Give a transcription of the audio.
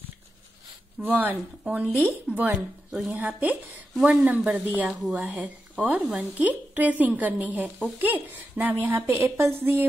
1, only 1। तो यहाँ पे 1 नंबर दिया हुआ है और 1 की ट्रेसिंग करनी है। ओके, now यहाँ पे एप्पल्स दिए।